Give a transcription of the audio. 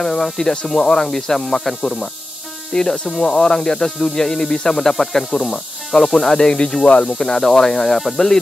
Memang tidak semua orang bisa memakan kurma. Tidak semua orang di atas dunia ini bisa mendapatkan kurma. Kalaupun ada yang dijual, mungkin ada orang yang dapat beli.